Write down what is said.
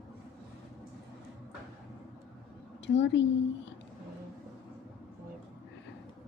Sorry.